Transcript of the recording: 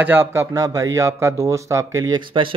आज आपका अपना भाई, आपका दोस्त आपके लिए एक स्पेशल।